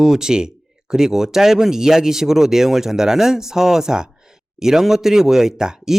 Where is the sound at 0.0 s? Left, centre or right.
Centre.